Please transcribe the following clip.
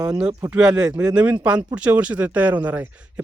फुटवे आले आहेत, म्हणजे नवीन पान पुढच्या वर्षी ते तयार होणार आहे. हे.